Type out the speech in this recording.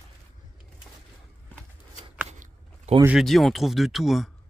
Comme je dis, on trouve de tout, hein.